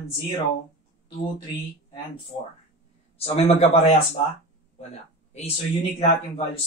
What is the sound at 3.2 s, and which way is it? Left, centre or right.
Speech, left.